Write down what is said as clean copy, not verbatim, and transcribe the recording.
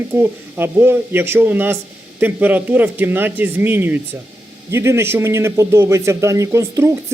Або якщо у нас температура в кімнаті змінюється. Єдине, що мені не подобається в даній конструкції,